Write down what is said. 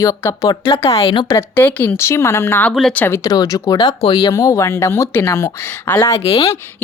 ఈ యొక్క పొట్లకాయను ప్రత్యేకించి మనం నాగుల చవితి రోజు కూడా కొయ్యము, వండము, తినము. అలాగే.